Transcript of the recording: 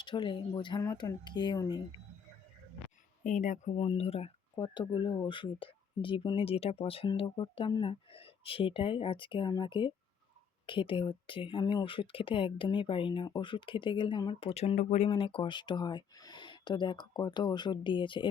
হলে বোঝার মতন কেউ নেই। এই দেখো বন্ধুরা, কতগুলো ওষুধ। জীবনে যেটা পছন্দ করতাম না, সেটাই আজকে আমাকে খেতে হচ্ছে। আমি ওষুধ খেতে একদমই পারি না। ওষুধ খেতে গেলে আমার প্রচণ্ড পরিমাণে কষ্ট হয়। তো দেখো কত ওষুধ দিয়েছে।